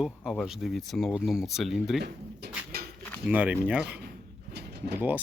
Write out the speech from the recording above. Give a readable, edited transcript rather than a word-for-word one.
Але ж дивіться, на одному циліндрі, на ремнях. Будь ласка.